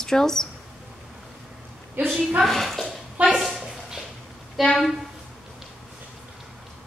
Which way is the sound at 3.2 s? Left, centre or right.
Right.